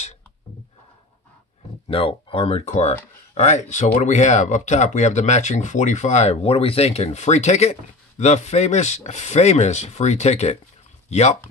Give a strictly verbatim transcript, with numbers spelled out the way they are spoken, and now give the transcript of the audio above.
No, Armored Core. All right, so what do we have? Up top, we have the matching forty-five. What are we thinking? Free ticket? The famous, famous free ticket. Yup.